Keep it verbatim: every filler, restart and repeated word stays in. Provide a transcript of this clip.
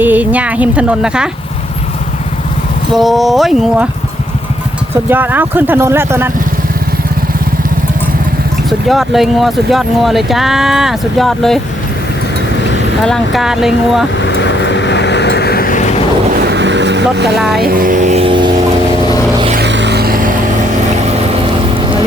หญ้าหิมถนนนะคะ โอ้ยงัว สุดยอด เอ้าขึ้นถนนแล้วตัวนั้น สุดยอดเลยงัว สุดยอดงัวเลยจ้า สุดยอดเลย อลังการเลยงัว รถกระลาย